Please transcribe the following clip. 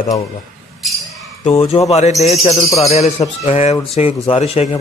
होगा। तो जो हमारे नए चैनल पर आने वाले सब हैं, उनसे गुजारिश है कि।